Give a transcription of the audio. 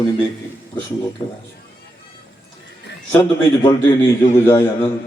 બે પ્રસંગો કહેવાય છે. સંત બીજ પલટીની જુગ જાય અનંત.